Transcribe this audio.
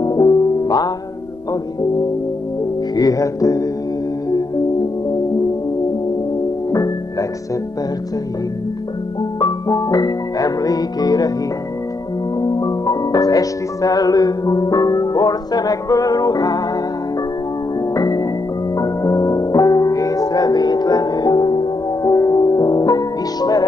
Már alig hihető. Legszebb perceink emlékére hint, az esti szellő porszemekből ruhát, észrevétlenül ismeretlen.